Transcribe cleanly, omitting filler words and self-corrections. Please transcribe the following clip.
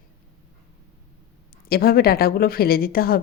এভাবে ডাঁটাগুলো ফেলে দিতে হবে।